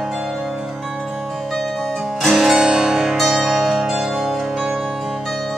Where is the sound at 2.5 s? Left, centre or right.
Centre.